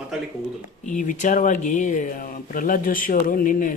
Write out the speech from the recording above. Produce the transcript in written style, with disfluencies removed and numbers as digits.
ಮಾತಾಡ್ಲಿಕ್ಕೆ ಹೋಗುದಿಲ್ಲ. ಈ ವಿಚಾರವಾಗಿ ಪ್ರಹ್ಲಾದ್ ಜೋಶಿ ಅವರು ನಿನ್ನೆ.